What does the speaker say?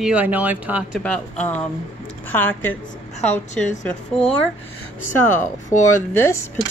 You, I know I've talked about pockets, pouches before. So for this